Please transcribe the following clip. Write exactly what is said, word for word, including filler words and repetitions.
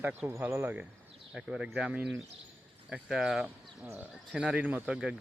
এটা খুব ভালো লাগে, একেবারে গ্রামীণ একটা সিনারির মতো।